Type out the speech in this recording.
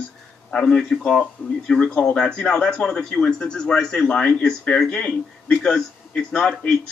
I don't know if you recall that. See, now that's one of the few instances where I say lying is fair game, because it's not a